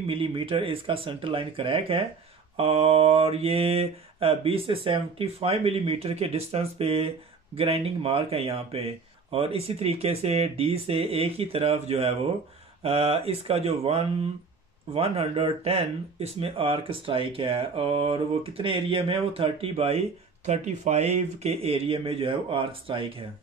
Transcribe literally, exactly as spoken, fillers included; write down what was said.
Millimetre इसका centre line crack है और ये बीस से seventy five millimetre के डिस्टेंस पे ग्राइंडिंग मार्क है यहाँ पे। और इसी तरीके से डी से ए की तरफ जो है वो इसका जो one one hundred ten इसमें आर्क स्ट्राइक है और वो कितने एरिया में है, वो thirty by thirty five के एरिया में जो है वो आर्क स्ट्राइक है।